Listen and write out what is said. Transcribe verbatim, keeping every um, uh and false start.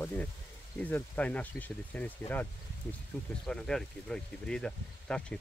Godine. I za taj naš višedecenijski rad u institutu je stvoren veliki broj hibrida, tačnije.